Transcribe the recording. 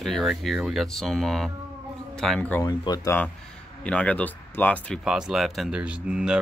Right here we got some thyme growing, but you know, I got those last three pots left and there's